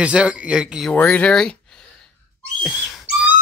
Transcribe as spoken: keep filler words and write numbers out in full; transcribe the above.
Is that you, you worried, Harry?